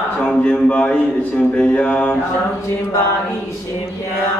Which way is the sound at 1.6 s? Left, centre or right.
Centre.